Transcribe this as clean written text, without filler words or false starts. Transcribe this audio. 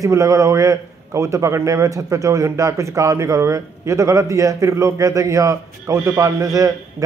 इसी में लगे रहोगे कबूतर पकड़ने में, छत पर 24 घंटा कुछ काम नहीं करोगे, ये तो गलत ही है। फिर लोग कहते हैं कि हाँ कबूतर पालने से।